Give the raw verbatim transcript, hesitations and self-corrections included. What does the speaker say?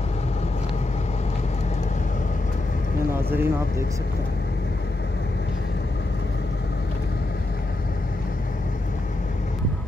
ये नाज़रीन आप देख सकते हैं।